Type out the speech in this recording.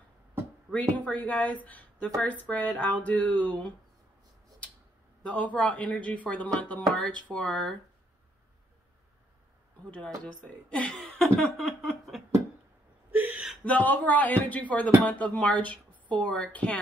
Reading for you guys. The first spread, I'll do the overall energy for the month of March for, who did I just say? The overall energy for the month of March for Cancer.